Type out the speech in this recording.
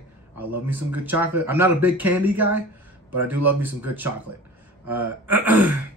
I love me some good chocolate. I'm not a big candy guy, but I do love me some good chocolate.